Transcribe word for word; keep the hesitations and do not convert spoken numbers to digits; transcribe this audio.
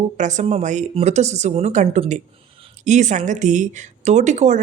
ప్రసవమై మృత శిశువును కంటుంది. ఈ సంగతి తోటికోడళ్ళు.